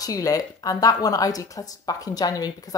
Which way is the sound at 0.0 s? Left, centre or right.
Left.